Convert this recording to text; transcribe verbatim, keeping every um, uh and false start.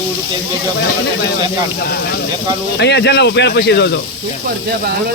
રૂપિયા, બે, એકાણું, એકાણું. અહીંયા જણાવો, પેલ પછી જોજો.